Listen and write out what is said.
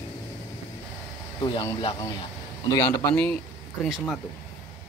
Tuh yang belakangnya. Untuk yang depan nih kering semua tuh.